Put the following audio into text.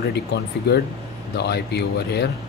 Already configured the IP over here.